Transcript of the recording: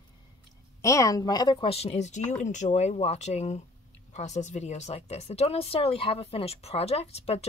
And my other question is, do you enjoy watching process videos like this that don't necessarily have a finished project, but